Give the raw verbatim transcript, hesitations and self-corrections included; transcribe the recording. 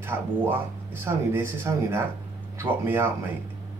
Tap water. It's only this, it's only that. Drop me out, mate.